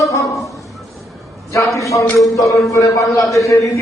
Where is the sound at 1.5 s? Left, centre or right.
Left.